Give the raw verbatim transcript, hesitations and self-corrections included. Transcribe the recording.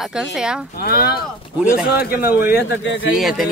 ¿Cómo se llama? Ah, Julio, sos el que me volvió hasta que Sí, él tenía.